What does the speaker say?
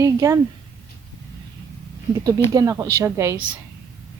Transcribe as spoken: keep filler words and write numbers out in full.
Tubigan. Gitubigan ako siya, guys.